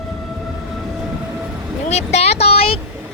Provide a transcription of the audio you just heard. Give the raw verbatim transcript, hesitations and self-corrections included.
ยังบีบแต่ต่ออีก